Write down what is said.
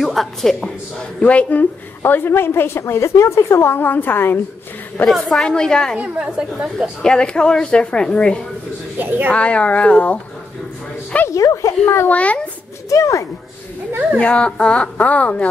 You up to? You waiting? Ellie's been waiting patiently. This meal takes a long, long time, but it's finally done. Yeah, the color's different in IRL. Hey, you hitting my lens? What you doing? Yeah, no.